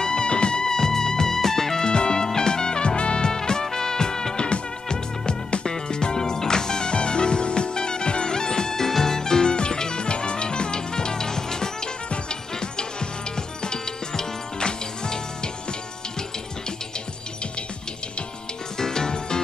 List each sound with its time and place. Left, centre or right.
0.0 s music: centre
18.8 s music: centre